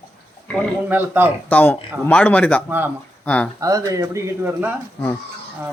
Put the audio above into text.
ஒன்று மூணு மேலே தாவும். தாவும், மாடு மாதிரி தான். ஆமாம். அதாவது எப்படி கிட்டு வரும்னா.